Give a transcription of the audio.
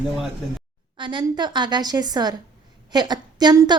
धन्यवाद. अनंत आगाशे सर हे अत्यंत.